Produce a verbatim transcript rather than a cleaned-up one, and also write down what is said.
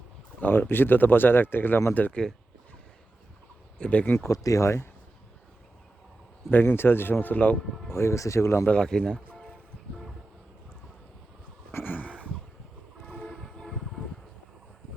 আর বিশুদ্ধতা বজায় রাখতে গেলে আমাদেরকে ব্যাগিং করতেই হয়। ব্যাগিং ছাড়া যে সমস্ত লাউ হয়ে গেছে সেগুলো আমরা রাখি না।